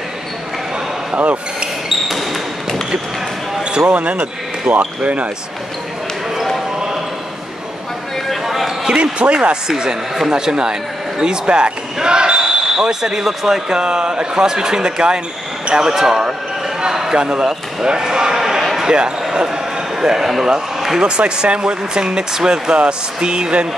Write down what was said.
Hello. Good throw and then a block. Very nice. He didn't play last season from Nacho 9. He's back. I always said he looks like a cross between the guy in Avatar. Guy on the left. There. Yeah. There, on the left. He looks like Sam Worthington mixed with Steven